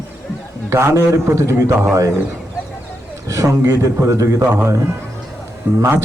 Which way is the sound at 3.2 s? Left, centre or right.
Right.